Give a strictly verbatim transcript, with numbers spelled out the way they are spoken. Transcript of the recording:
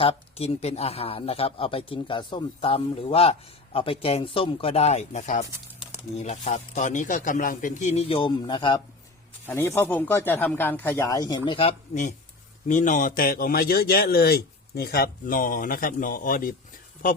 ครับกินเป็นอาหารนะครับ เอาไปกินกับส้มตำหรือว่าเอาไปแกงส้มก็ได้นะครับ นี่แหละครับ ตอนนี้ก็กำลังเป็นที่นิยมนะครับ อันนี้พ่อผมก็จะทำการขยายเห็นไหมครับ นี่ มีหน่อแตกออกมาเยอะแยะเลยนี่ครับหน่อนะครับหน่อออดิบพ่อ